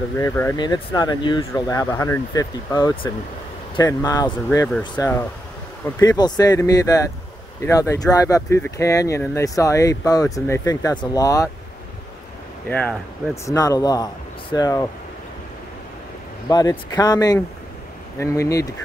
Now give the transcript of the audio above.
The river. I mean, it's not unusual to have 150 boats and 10 miles of river. So when people say to me that, you know, they drive up through the canyon and they saw 8 boats and they think that's a lot, yeah, that's not a lot. So, but it's coming, and we need to